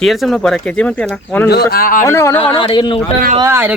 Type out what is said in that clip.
ગેર ચમ નો ભરાય કેજે મને પેલા. ઓનો જો ઓનો ઓનો ઓનો. આ ન્યૂટન આવે, આ.